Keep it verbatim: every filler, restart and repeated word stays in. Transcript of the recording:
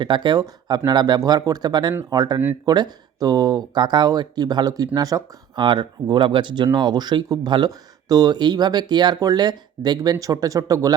সেটাকেও আপনারা ব্যবহার করতে পারেন অল্টারনেট করে। তো কাকাও একটি ভালো কীটনাশক, আর গোলাপ গাছের জন্য অবশ্যই খুব ভালো। তো এইভাবে কেয়ার করলে দেখবেন ছোট্ট ছোট্ট গোলাপ।